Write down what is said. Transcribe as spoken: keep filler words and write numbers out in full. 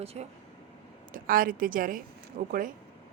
છો. તો આ રીતે જ્યારે ઉકળે.